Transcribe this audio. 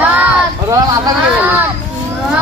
ওরা মাথা ঘুরে গেল।